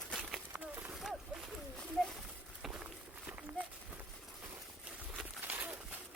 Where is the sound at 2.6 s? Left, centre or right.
Centre.